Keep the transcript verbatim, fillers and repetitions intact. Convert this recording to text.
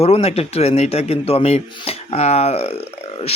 ধরুন একটা ট্রেন, এটা কিন্তু আমি।